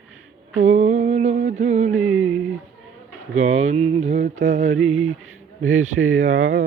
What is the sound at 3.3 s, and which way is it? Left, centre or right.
Mantra, right.